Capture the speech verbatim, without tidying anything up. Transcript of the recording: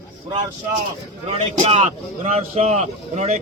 পনেরোশো পনেরো টাকা, পনেরোশো পনেরো।